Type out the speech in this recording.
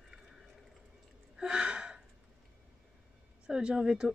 Ça veut dire veto.